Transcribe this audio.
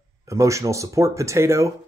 Emotional support potato.